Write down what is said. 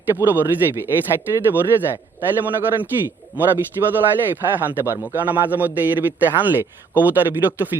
পুরো ভরে যাইবে। এই সাইডটা যদি ভরে যায় তাইলে মনে করেন কি মোরা বৃষ্টি বাদল আইলে এই ফায়া হানতে পারবো, কেননা মাঝে মধ্যে এর ভিত্তে হানলে কবুতরে বিরক্ত ফিল।